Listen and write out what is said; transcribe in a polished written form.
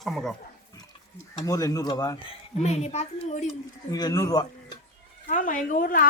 ஆமாக்கா. நம்ம ஊரில் 800 ரூபாவா? இங்கே 800 ரூவா. ஆமா, எங்க ஊர்ல.